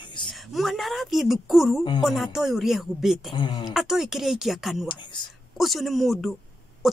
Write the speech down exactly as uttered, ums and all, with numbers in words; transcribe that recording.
Mwana arathiĩ thukuru ona atoĩ ũrĩa ehumbĩte, atoĩ kĩrĩa aikia kanua. Ũcio nĩ mũndũ.